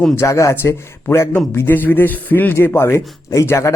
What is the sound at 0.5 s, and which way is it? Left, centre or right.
Speech, left.